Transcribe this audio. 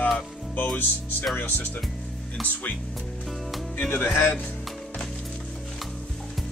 Bose stereo system in suite. Into the head.